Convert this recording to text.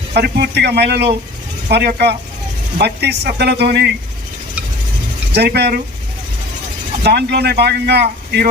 పరిపూర్తిగా మహిళలు వారి యొక్క భక్తి శ్రద్ధలతోని జరిపారు. దాంట్లోనే భాగంగా ఈ